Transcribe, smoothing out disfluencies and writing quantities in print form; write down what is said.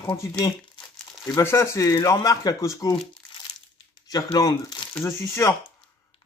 Quantité. Et ben ça, c'est leur marque à Costco. Kirkland, je suis sûr.